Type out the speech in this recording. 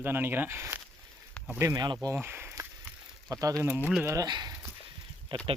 தான் நினைக்கிறேன். அப்படியே மேலே போவோம். பத்தாவதுக்கு இந்த முள் வேறு டக் டக்.